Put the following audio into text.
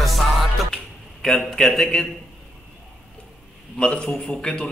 कहते कि मतलब फूक फूक के।